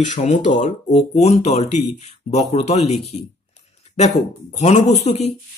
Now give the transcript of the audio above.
সমতল ও কোন তলটি বক্রতল লিখি। দেখো, ঘনবস্তু কি?